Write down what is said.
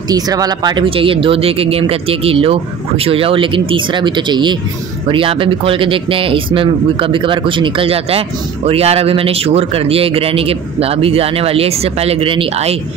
तीसरा वाला पार्ट भी चाहिए। दो दे के गेम कहती है कि लो खुश हो जाओ, लेकिन तीसरा भी तो चाहिए। और यहाँ पे भी खोल के देखते हैं, इसमें भी कभी कभार कुछ निकल जाता है। और यार अभी मैंने शोर कर दिया है, ग्रैनी के अभी आने वाली है, इससे पहले ग्रैनी आई।